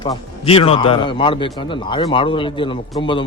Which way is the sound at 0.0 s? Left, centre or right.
Centre.